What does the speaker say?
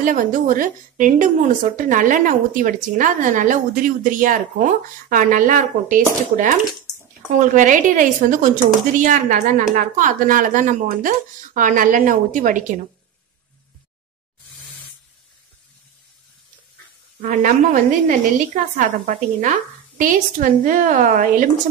அதில் வந்து ஒரு 2-3 சொட்டு நல்லெண்ணெய் ஊற்றி வடிச்சிங்கன்னா அது நல்லா உதிரி உதிரியாக இருக்கும், நல்லாயிருக்கும் டேஸ்ட்டு கூட. உங்களுக்கு வெரைட்டி ரைஸ் வந்து கொஞ்சம் உதிரியாக இருந்தால் தான் நல்லாயிருக்கும். அதனால தான் நம்ம வந்து நல்லெண்ணெய் ஊற்றி வடிக்கணும். நம்ம வந்து இந்த நெல்லிக்காய் சாதம் பார்த்தீங்கன்னா டேஸ்ட் வந்து எலுமிச்சை.